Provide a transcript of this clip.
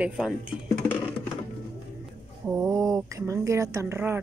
Elefante. Oh, qué manguera tan rara.